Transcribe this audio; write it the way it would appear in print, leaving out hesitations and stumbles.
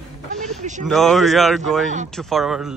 Now we are going to for our.